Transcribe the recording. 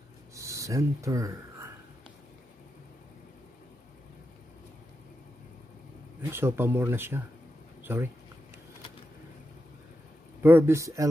Center. So, pamore na siya. Sorry. Pervis L.